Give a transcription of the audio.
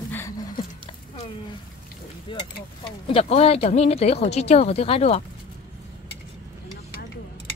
Giờ có chỗ này nó tùy khỏi chứ chơi khỏi thứ cái được.